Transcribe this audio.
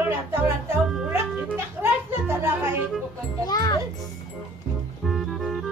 Lantaw-lantaw bulak, itakras na talaga ito. Yeah.